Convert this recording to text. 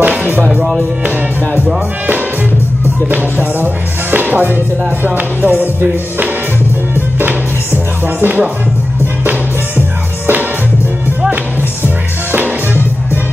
Brought to you by Raleigh and Mad Rock. Give them a shout out. Target is your last round, you know what to do. Round to rock.